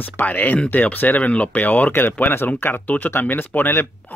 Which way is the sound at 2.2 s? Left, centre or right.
Left.